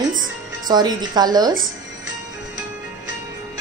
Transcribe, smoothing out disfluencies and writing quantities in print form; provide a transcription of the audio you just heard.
Sorry, the colors.